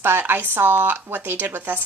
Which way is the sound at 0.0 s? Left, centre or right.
Right.